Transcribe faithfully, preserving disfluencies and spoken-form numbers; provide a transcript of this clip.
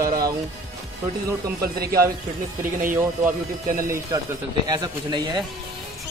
रहा हूँ। तो it is not compulsory कि आप एक फिटनेस फ्रीक नहीं हो तो आप यूट्यूब चैनल नहीं स्टार्ट कर सकते, ऐसा कुछ नहीं है।